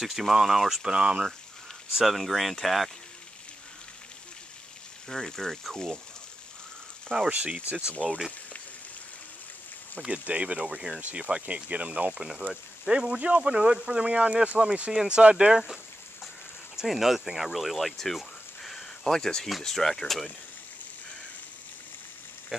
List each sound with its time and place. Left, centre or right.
0.0 s speech: centre
0.8 s speech: centre
2.0 s speech: centre
5.0 s speech: centre
7.2 s speech: right
10.0 s speech: right
14.9 s speech: centre
16.7 s speech: centre
22.5 s speech: centre